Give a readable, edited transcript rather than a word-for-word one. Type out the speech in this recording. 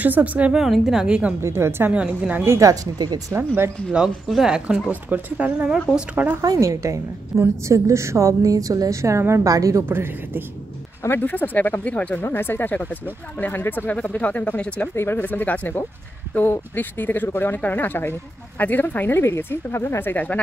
Subscriber অনেকদিন আগেই complete হয়েছে, আমি অনেকদিন আগেই গাছ নিতে গেছিলাম, বাট ব্লগগুলো এখন পোস্ট করছি কারণ আমার পোস্ট করা হয়নি ওই টাইমে। মনে হচ্ছে এগুলো সব নিয়ে চলে আসে আর আমার বাড়ির ওপরে রেখে দিই। আমার 200 সাবস্ক্রাইবার কমপ্লিট হওয়ার জন্য নার্সারিতে আসার কথা ছিল, মানে 100 সাবস্ক্রাইবার কমপ্লিট হওয়াতে আমি তখন এসেছিলাম। তো এইবার ভেবেছিলাম যে গাছ নেবো, তো বৃষ্টি থেকে শুরু করে অনেক কারণে আসা হয়নি। আজকে যখন ফাইনালি বেরিয়েছি তো ভাবলাম নার্সারিতে আসবো।